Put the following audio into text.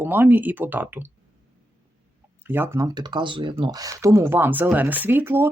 Мамі, і по тату. Як нам підказує дно. Тому вам зелене світло.